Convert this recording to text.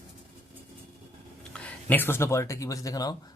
Next প্রশ্ন পরেরটা কি বলছে দেখে নাও।